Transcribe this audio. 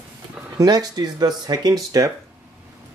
Next is the second step.